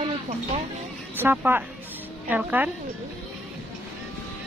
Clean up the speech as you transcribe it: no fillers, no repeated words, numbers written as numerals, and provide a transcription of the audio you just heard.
Siapa? Elkan?